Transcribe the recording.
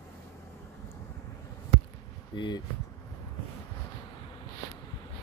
И.